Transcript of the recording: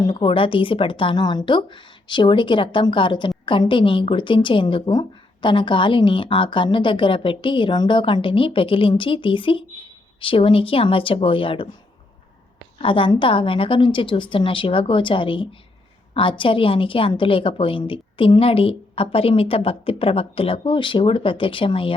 కూడా తీసి పెడతాను అంటూ శివుడికి రక్తం కారుతున్న కంటిని గుర్తించేందుకు తన కాలిని ఆ కన్ను దగ్గర పెట్టి రెండో కంటిని పెకిలించి తీసి శివునికి అమర్చబోయాడు. అదంతా వెనక నుంచి చూస్తున్న శివగోచారి ఆశ్చర్యానికి అంతులేకపోయింది. తిన్నడి అపరిమిత భక్తి ప్రపత్తులకు శివుడు ప్రత్యక్షమయ్యాడు.